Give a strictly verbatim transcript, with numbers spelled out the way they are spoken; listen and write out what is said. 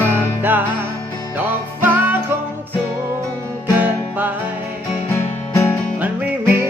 ดา ดอกฟ้าคงสูงเกินไป มันไม่มี